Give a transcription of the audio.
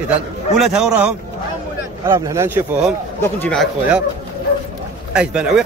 إذا ولادها وراهم؟ راهم هنا نشوفوهم. دوك نجي معاك خويا. اي تبان.